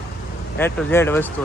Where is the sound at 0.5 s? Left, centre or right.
Centre.